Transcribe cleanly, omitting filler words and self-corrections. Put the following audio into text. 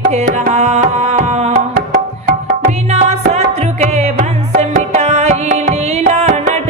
रहा। बिना शत्रु के वंश मिटाई लीला नट।